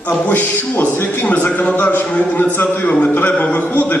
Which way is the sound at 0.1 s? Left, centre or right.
Left.